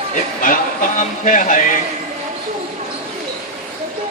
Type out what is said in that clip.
咦，唔係啦，單車係。